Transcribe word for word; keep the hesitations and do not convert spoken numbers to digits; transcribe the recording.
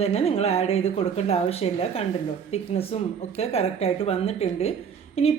തന്നെ നിങ്ങൾ ആഡ് ചെയ്ത് കൊടുക്കേണ്ട ആവശ്യമില്ല. കണ്ടല്ലോ, തിക്നെസ്സും ഒക്കെ കറക്റ്റായിട്ട് വന്നിട്ടുണ്ട്. ഇനി.